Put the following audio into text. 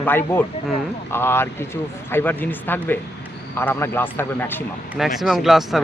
Plyboard আর কিছু fibre জিনিস থাকবে, আর আপনার গ্লাস থাকবে maximum. Maximum glass থাকবে।